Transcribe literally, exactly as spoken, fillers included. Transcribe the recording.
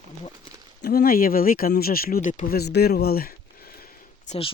Вона є велика, ну вже ж люди повизбирували. Це ж.